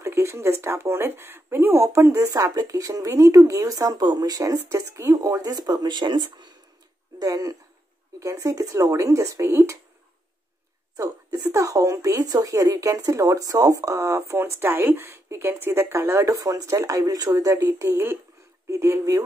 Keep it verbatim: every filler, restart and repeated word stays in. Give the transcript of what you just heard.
Application, just tap on it. When you open this application, we need to give some permissions. Just give all these permissions. Then you can see it is loading. Just wait. So this is the home page. So here you can see lots of uh, font style. You can see the colored font style. I will show you the detail detail view.